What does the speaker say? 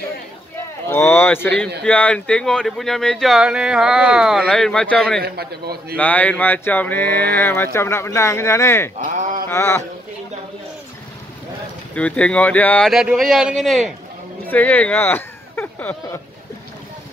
Oh, Serimpian, tengok dia punya meja ni. Ha, lain macam ni. Lain macam ni, macam nak menang je ni. Ha. Tu tengok dia ada durian lagi ni. Sering ha.